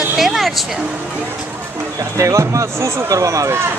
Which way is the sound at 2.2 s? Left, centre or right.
Right.